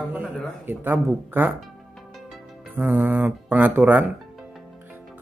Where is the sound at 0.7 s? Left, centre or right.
Right.